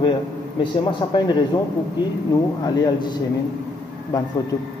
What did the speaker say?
Me selman sa pa enn rezon pou ki nou ale al diseminn bann foto.